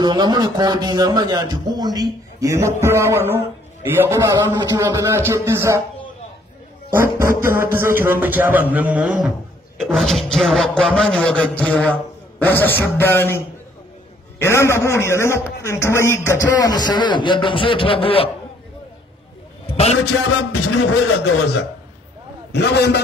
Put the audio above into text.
Nga mulikodinga mumanya nti gundi ye mubbi wa wano eyagoba abantu mu kirombe n'akyeddiza. Ojja n'oddiza ekirombe ky'abantu n'emmundu, wakijjeewa? Gwe amaanyi wagajjeewa? Wasasuddaani? Era mbabuulira ne mu palamenti tubayigga, tebawa musolo, yadde omusolo tebaguwa. Bano kyababbi kiri mu kwegaggawaza nga bwe.